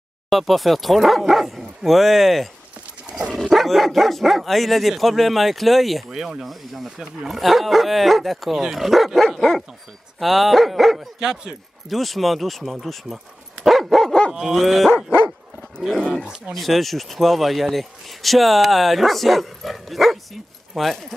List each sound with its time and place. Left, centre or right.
0.3 s speech: centre
3.1 s dog: centre
3.3 s speech: centre
11.1 s speech: centre
11.9 s speech: centre
12.8 s dog: centre
14.3 s speech: centre
16.5 s speech: centre